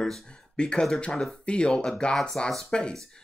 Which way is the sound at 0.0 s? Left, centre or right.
Centre.